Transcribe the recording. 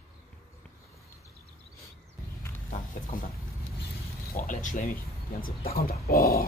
Da, jetzt kommt er. Oh, alles schleimig. Die ganze, da kommt er. Oh.